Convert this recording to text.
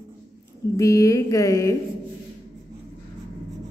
दिए गए।